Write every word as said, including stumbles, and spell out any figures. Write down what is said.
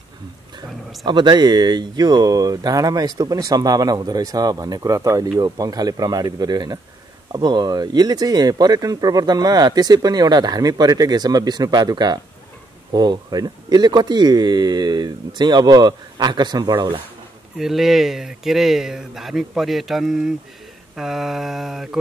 भन्नुपर्छ। अब दाइ, यो डाँडामा यस्तो पनि सम्भावना हुँदो रहेछ भन्ने कुरा त अहिले यो पङ्खाले प्रमाणित गर्यो होइन। अब यसले चाहिँ पर्यटन प्रवर्धनमा त्यसै पनि एउटा धार्मिक पर्यटक हिसाबमा विष्णु पादुका हो होइन, यसले कति चाहिँ अब आकर्षण बढाउला? यसले के अरे धार्मिक पर्यटन को।